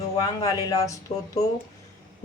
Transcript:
वांग आलेला असतो तो.